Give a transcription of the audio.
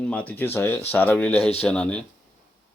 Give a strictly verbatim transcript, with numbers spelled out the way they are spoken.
मातीचीच आहे, सारवलेली आहे शेणाने.